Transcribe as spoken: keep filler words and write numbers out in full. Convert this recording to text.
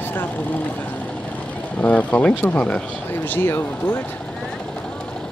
Stapel monniken aan. Uh, van links of van rechts? Even zie je overboord.